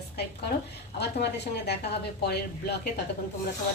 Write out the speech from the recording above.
Subscribe করো। আবার তোমাদের সঙ্গে দেখা হবে পরের ব্লগে। ততক্ষণ তোমরা তোমাদের।